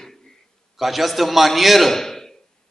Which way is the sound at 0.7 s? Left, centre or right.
Centre.